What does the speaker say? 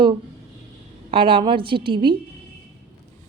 আর আমার যে টিভি।